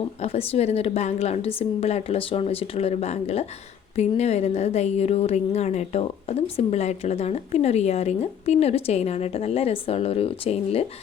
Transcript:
First വരുന്നൊരു ബാങ്കിളാണ്, ഒരു സിമ്പിളായിട്ടുള്ള സ്റ്റോൺ വെച്ചിട്ടുള്ളൊരു ബാങ്കിൾ. പിന്നെ വരുന്നത് ഈ ഒരു റിംഗ് ആണ് കേട്ടോ, അതും സിമ്പിളായിട്ടുള്ളതാണ്. പിന്നെ ഒരു ഇയറിങ്, പിന്നെ ഒരു ചെയിനാണ് കേട്ടോ. നല്ല രസമുള്ളൊരു ചെയിനിൽ.